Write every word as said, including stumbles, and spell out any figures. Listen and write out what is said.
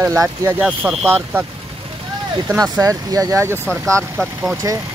Live किया जाए, सरकार तक इतना शेयर किया जाए जो सरकार तक पहुँचे।